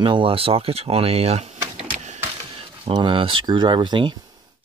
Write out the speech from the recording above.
Mil socket on a screwdriver thingy.